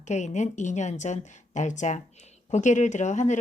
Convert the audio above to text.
있는 2년 전 날짜. 고개를 들어 하늘을.